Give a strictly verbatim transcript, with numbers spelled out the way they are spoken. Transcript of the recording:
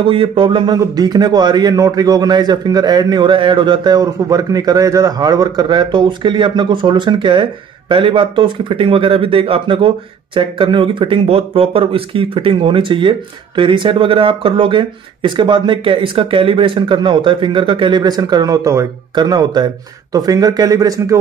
को ये प्रॉब्लम को दिखने को आ रही है, not recognise या फिंगर ऐड नहीं हो रहा है, ऐड हो जाता है और उसको वर्क नहीं कर रहा है, ज़्यादा हार्ड वर्क कर रहा है, तो उसके लिए अपने को सॉल्यूशन क्या है। पहली बात तो उसकी फिटिंग वगैरह भी देख अपने को चेक करनी होगी, फिटिंग बहुत प्रॉपर इसकी फिटिंग होनी चाहिए। तो ये रीसेट वगैरह आप कर लोगे। इसके बाद में इसका कैलिब्रेशन करना होता है, फिंगर का कैलिब्रेशन करना होता है करना होता है। तो फिंगर कैलिब्रेशन के।